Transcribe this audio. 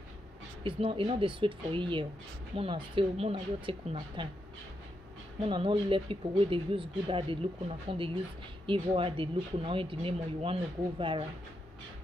E no dey sweet for ear. Make una stay, make una just take una time. Make una no let people wey dey use good eye dey look una come dey use evil eye dey look una in the name of you wan go viral.